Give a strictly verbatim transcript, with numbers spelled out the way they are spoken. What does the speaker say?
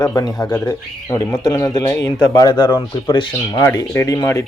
ಬನ್ನಿ ಹಾಗಾದರೆ ನೋಡಿ, ಮೊದಲ ಮೊದಲೇ ಇಂಥ ಬಾಳೆದಾರವನ್ನು ಪ್ರಿಪರೇಷನ್ ಮಾಡಿ ರೆಡಿ ಮಾಡಿ.